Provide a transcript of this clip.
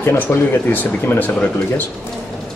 Και ένα σχόλιο για τις επικείμενες ευρωεκλογές.